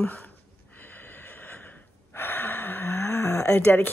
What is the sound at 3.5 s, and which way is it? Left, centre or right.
Speech, left.